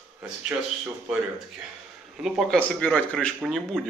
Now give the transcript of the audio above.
А сейчас все в порядке. Ну, пока собирать крышку не будем.